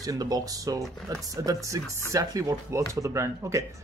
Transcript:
In the box, so that's exactly what works for the brand. Okay.